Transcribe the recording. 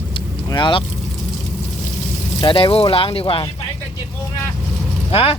ไม่เอาหรอก ใช้ไดโว่ล้างดีกว่า ไปตั้งแต่7 โมงนะ ฮะ